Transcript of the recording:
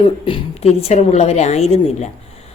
തിരിച്ചറിവുള്ളവരായിരുന്നില്ല.